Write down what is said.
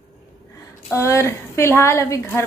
और फिलहाल अभी घर।